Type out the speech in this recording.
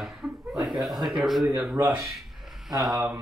Like a really a rush.